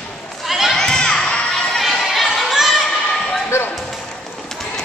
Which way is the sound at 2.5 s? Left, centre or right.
Centre.